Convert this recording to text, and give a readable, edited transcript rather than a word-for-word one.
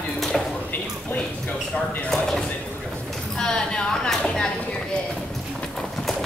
Do is work. Can you please go start dinner like you said you were going to? No, I'm not getting out of here yet.